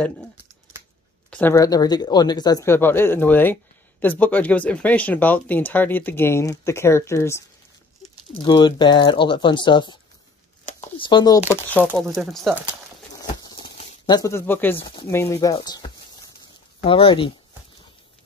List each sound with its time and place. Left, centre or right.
1.3 s speech: centre
11.9 s speech: centre
13.2 s a sound: centre
14.8 s speech: centre